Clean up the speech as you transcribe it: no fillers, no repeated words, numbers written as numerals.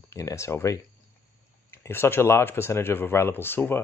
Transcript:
in SLV. If such a large percentage of available silver